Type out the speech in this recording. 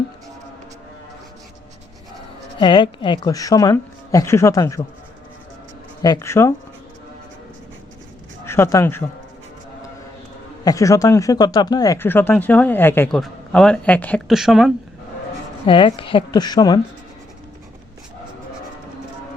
1 acre সমান 100 শতাংশ, 100 শতাংশ, 100 শতাংশে কত আপনার? 100 শতাংশে হয় 1 একর। আবার 1 হেক্টর সমান, 1 হেক্টর সমান।